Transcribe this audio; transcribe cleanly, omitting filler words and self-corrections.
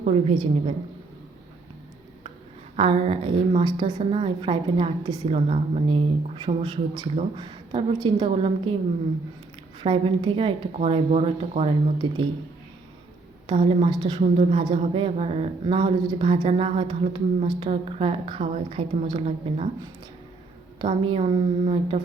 করে ভেজে নেবেন। আর এই মাছটা আছে না, এই ফ্রাই প্যানে আটতেছিল না, মানে খুব সমস্যা হচ্ছিল। তারপর চিন্তা করলাম কি ফ্রাই প্যান থেকে একটা কড়াই, বড় একটা কড়াইয়ের মধ্যে দিই, তাহলে মাছটা সুন্দর ভাজা হবে। আবার না হলে যদি ভাজা না হয় তাহলে তো মাছটা খাইতে মজা লাগবে না। তো আমি অন্য একটা